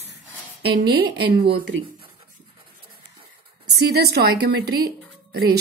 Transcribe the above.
NaNO3. See the stoichiometry ratio.